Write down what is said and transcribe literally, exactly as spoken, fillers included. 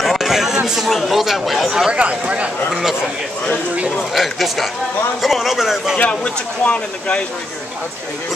All right, hey, give me some room. Go that way. Open up. We're going. We're going. Open it up for me. Hey, this guy. Come on, open that. Yeah, with Jaquan and the guys right here.